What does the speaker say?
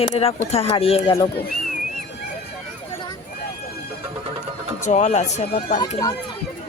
ছেলেরা কোথায় হারিয়ে গেল গো? জল আছে আবার পার্কের মধ্যে।